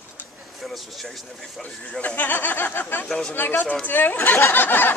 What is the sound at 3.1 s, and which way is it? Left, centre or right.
Speech, centre.